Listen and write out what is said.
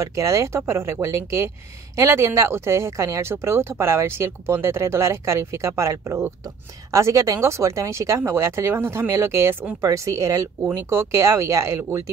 Cualquiera de estos, pero recuerden que en la tienda ustedes escanear sus productos para ver si el cupón de $3 califica para el producto. Así que tengo suerte, mis chicas, me voy a estar llevando también lo que es un Percy, era el único que había, el último.